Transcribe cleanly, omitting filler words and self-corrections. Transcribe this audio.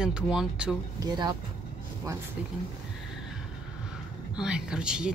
Want to get up while sleeping. Ай, короче,